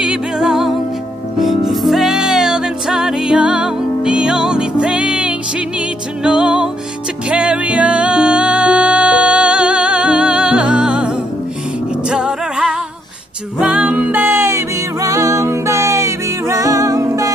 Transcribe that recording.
Belonged. He failed and taught her young the only thing she need to know to carry on. He taught her how to run, baby, run, baby, run.